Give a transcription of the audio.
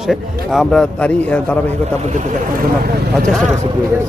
আমরা তারই ধারাবাহিকতা আপনাদেরকে দেখানোর জন্য চেষ্টা করছি। প্রিয়।